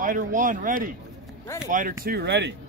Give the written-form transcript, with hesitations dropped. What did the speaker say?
Fighter 1, ready. Ready. Fighter 2, ready.